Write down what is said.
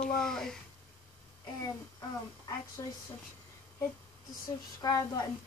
Below and actually hit the subscribe button.